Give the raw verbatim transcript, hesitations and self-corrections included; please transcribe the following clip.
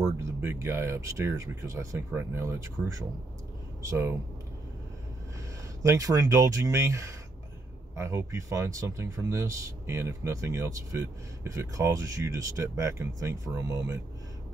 Word to the big guy upstairs, because I think right now that's crucial. So thanks for indulging me. I hope you find something from this, and if nothing else, if it if it causes you to step back and think for a moment.